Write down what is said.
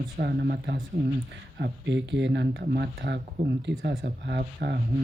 Manussānamaddasuṃ. Appekenantamaddakkhuṃ, disā sabbā phuṭā ahuṃ.